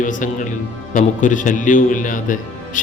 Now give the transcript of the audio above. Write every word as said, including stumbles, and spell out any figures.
ദിവസങ്ങളിൽ നമുക്കൊരു ശല്യവുമില്ലാതെ.